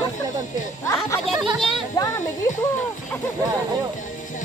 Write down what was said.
Apa jadinya? Jangan begitu. Ya, ayo.